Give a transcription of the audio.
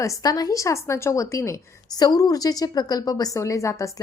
असतानाही शासनाच्या वतीने सौर ऊर्जेचे प्रकल्प बसवले जात असल्या.